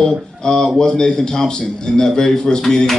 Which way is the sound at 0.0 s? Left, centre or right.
Centre.